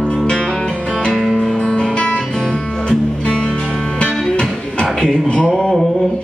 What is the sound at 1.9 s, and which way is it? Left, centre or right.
Guitar, left.